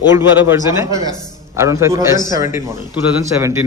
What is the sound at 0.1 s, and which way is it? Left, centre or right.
A man's voice, centre.